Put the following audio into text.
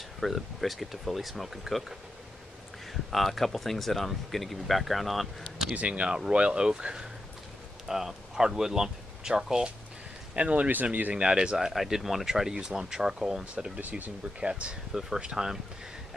For the brisket to fully smoke and cook. A couple things that I'm going to give you background on. Using Royal Oak hardwood lump charcoal. And the only reason I'm using that is I did want to try to use lump charcoal instead of just using briquettes for the first time.